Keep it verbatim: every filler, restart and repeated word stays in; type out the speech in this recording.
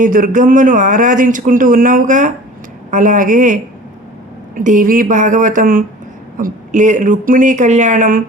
దుర్గమ్మను ఆరాధించుకుంటూ ఉన్నావుగా. అలాగే దేవీ భాగవతం, లే రుక్మిణీ కళ్యాణం.